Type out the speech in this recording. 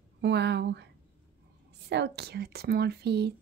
Wow. So cute, small feet.